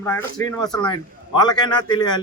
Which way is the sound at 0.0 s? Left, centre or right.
Centre.